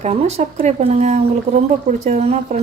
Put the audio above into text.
மறக்காமல் சப்ஸ்கிரைப் பண்ணுங்கள். உங்களுக்கு ரொம்ப பிடிச்சதுன்னா.